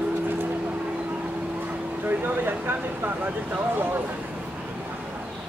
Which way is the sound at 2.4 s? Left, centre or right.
Right.